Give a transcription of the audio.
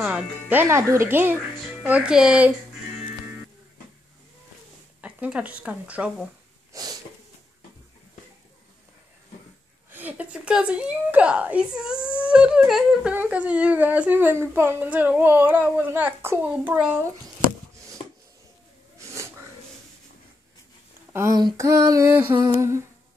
Better not do it again. Okay. I think I just got in trouble. It's because of you guys. It's because of you guys. You made me bump into the wall. That was not cool, bro. I'm coming home.